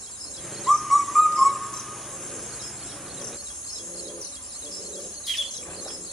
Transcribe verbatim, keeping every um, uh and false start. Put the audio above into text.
(no speech)